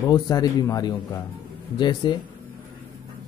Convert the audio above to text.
बहुत सारी बीमारियों का, जैसे।